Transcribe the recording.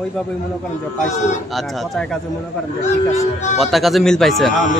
ওইভাবেই মনে করেন যে পাইছি। আচ্ছা। কথায় কাজে মনে করেন যে ঠিক আছে। কথা কাজে মিল পাইছেন? হ্যাঁ।